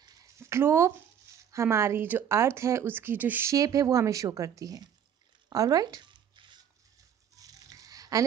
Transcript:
Globe हमारी जो अर्थ है उसकी जो शेप है वो हमें शो करती है। Alright. And